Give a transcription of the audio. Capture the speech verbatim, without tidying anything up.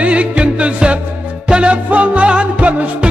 Gündüz hep telefonla konuştuk.